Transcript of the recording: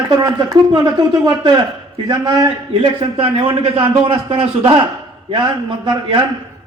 तरुणांचं खूप मला कौतुक वाटतं की ज्यांना इलेक्शनचा, निवडणुकीचा अनुभव नसताना सुद्धा या मतदार या.